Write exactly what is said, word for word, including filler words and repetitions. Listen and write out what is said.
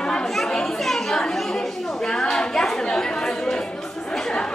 Da, ia să văd.